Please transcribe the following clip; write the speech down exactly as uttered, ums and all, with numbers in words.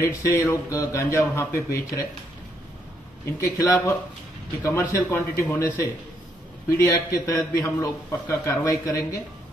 Rate से ये लोग गांजा वहां पे बेच रहे। इनके खिलाफ कमर्शियल क्वांटिटी होने से पीडी एक्ट के तहत भी हम लोग पक्का कार्रवाई करेंगे।